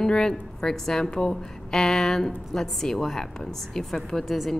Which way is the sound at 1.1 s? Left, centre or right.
Left.